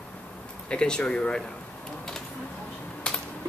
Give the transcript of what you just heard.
I can show you right now.